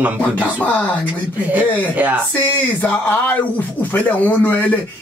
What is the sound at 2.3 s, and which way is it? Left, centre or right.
Speech, left.